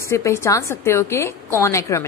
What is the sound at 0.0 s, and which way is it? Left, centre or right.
A woman's voice, centre.